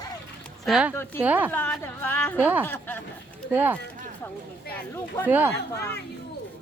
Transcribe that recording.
เสือเสือ รอแต่ว่า เสือเสือ เสือ ลูกคน